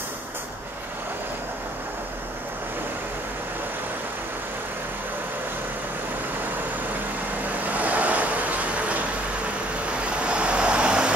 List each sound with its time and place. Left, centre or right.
7.6 s vehicle: right